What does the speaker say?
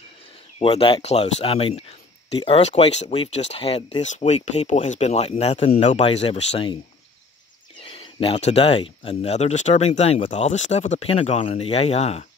We're that close. I mean, the earthquakes that we've just had this week, people, has been like nothing nobody's ever seen. Now today, another disturbing thing with all this stuff with the Pentagon and the AI.